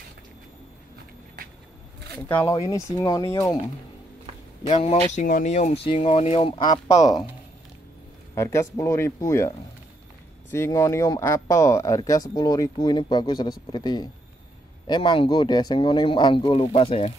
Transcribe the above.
Kalau ini Syngonium, yang mau Syngonium, Syngonium apel, harga 10.000 ya. Syngonium apel harga 10.000, ini bagus, ada seperti mango deh, Syngonium mango, lupa saya.